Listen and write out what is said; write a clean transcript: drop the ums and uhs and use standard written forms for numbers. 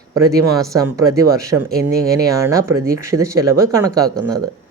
പ്രതിമാസം, പ്രതിവർഷം എന്നിങ്ങനെയാണ് പ്രതീക്ഷിത ചെലവ് കണക്കാക്കുന്നത്.